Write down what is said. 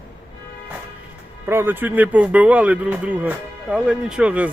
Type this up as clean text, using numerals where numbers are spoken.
Правда, чуть не повбивали друг друга, але нічого вже.